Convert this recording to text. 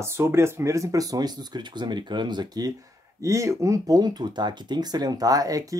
Sobre as primeiras impressões dos críticos americanos aqui. E um ponto, tá, que tem que salientar é que